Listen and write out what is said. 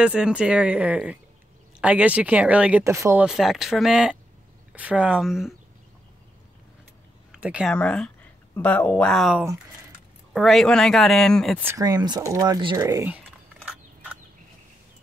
This interior. I guess you can't really get the full effect from it from the camera, but wow. Right when I got in, it screams luxury.